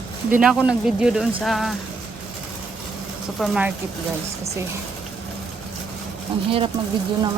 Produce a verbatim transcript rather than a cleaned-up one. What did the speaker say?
Hindi na ako nag-video doon sa supermarket, guys, kasi ang hirap mag-video naman.